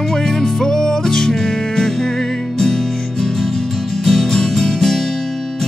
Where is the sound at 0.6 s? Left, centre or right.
Centre.